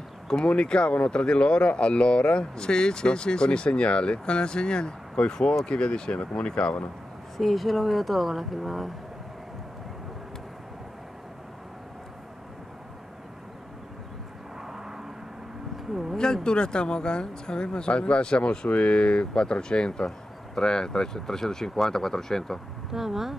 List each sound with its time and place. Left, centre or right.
0.5 s speech: left
7.3 s speech: centre
15.9 s a sound: centre
16.4 s speech: left
22.9 s speech: centre